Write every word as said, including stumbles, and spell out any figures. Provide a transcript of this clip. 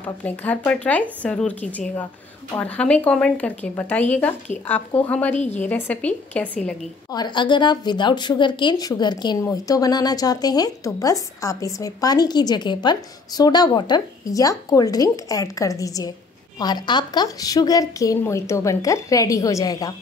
आप अपने घर पर ट्राई ज़रूर कीजिएगा और हमें कमेंट करके बताइएगा कि आपको हमारी ये रेसिपी कैसी लगी। और अगर आप without sugar cane sugar cane mojito बनाना चाहते हैं तो बस आप इसमें पानी की जगह पर सोडा वाटर या cold drink add कर दीजिए और आपका sugar cane mojito बनकर रेडी हो जाएगा।